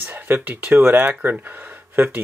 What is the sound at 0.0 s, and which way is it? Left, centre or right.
Speech, right.